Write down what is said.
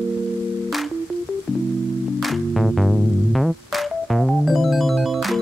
(no speech)